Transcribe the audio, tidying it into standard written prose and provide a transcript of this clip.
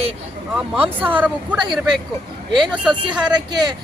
ಆ ಮಾಂಸಾಹಾರವೂ ಕೂಡ ಇರಬೇಕು. ಏನು ಸಸ್ಯಾಹಾರಕ್ಕೆ.